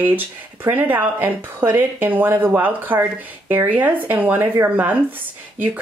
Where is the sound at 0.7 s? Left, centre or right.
Right.